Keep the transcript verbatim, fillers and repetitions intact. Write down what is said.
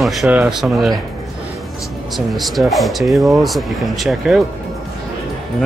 I'll show off some of the some of the stuff on the tables that you can check out.